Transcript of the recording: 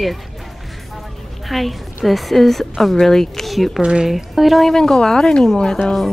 Hi. This is a really cute beret. We don't even go out anymore though.